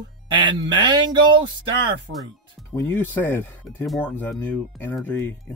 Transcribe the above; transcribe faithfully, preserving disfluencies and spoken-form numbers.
And mango starfruit. When you said that Tim Hortons had new energy